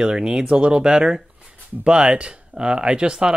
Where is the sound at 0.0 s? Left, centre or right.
Centre.